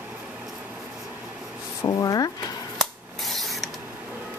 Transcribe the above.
4.